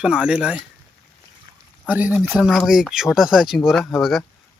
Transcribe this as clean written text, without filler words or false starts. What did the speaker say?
पण आलेला आहे. अरे अरे मित्रांनो, हा बघा एक छोटासा आहे चिंबोरा, हा बघा.